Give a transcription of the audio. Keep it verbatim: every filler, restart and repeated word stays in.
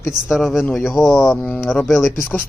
Під старовину. Його м, робили.